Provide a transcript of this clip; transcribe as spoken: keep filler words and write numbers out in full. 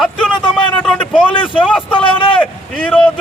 అత్యున్నతమైనటువంటి పోలీస్ వ్యవస్థలోనే ఈ రోజు.